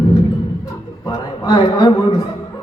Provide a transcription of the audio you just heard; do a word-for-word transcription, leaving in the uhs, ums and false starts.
말해. 아니, 아니 모르겠어.